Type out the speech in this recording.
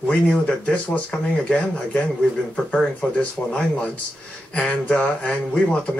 We knew that this was coming again. Again, we've been preparing for this for 9 months, and we want to